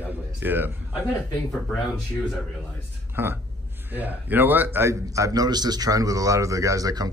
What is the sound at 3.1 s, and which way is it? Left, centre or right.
A man's voice, right.